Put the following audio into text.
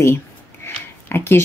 Aqui